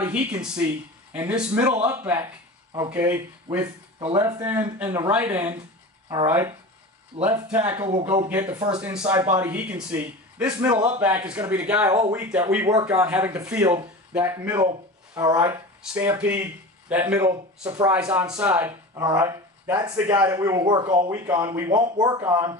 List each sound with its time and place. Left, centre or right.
0.0 s speech: centre
7.2 s speech: centre
7.4 s speech: centre